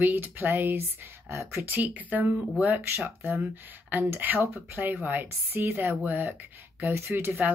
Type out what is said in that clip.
Read plays, critique them, workshop them, and help a playwright see their work go through development.